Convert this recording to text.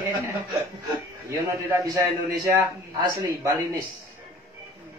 You know tidak bisa Indonesia, asli Balinese.